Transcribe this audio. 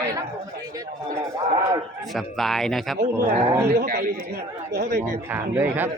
สบายนะครับผม มองข้ามเลยครับ